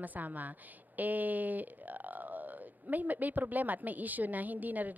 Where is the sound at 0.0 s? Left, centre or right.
Right.